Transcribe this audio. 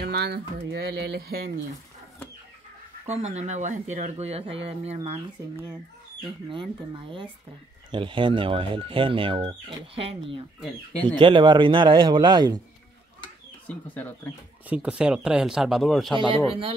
Hermano, soy yo el genio. ¿Cómo no me voy a sentir orgullosa yo de mi hermano si miren, es mente maestra? El genio, es el genio. El genio. El genio. ¿Y qué le va a arruinar a ese volado? 503. 503, El Salvador, El Salvador.